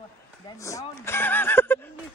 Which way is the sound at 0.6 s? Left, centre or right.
Centre.